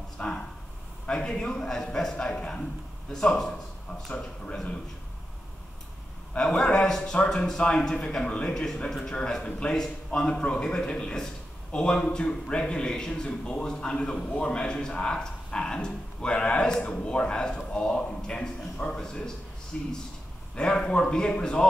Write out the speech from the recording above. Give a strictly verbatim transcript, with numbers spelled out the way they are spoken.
Stand. I give you, as best I can, the substance of such a resolution. Uh, whereas certain scientific and religious literature has been placed on the prohibited list owing to regulations imposed under the War Measures Act, and whereas the war has to all intents and purposes ceased, therefore be it resolved.